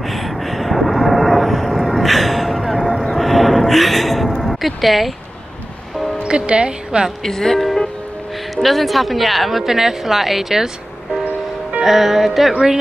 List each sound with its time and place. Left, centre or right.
0.0 s a sound: centre
4.4 s speech: centre
6.2 s speech: right
7.2 s speech: centre
8.6 s a woman's voice: centre
9.7 s a woman's voice: centre
11.8 s a woman's voice: centre